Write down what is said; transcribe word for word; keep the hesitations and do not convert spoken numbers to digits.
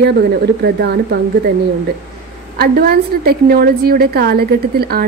അധ്യാപകന് ഒരു പ്രധാന പങ്ക് തന്നെയുണ്ട്. അഡ്വാൻസ്ഡ് ടെക്നോളജിയുടെ കാലഘട്ടത്തിൽ.